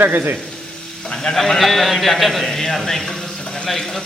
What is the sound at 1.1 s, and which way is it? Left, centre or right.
Speech, centre.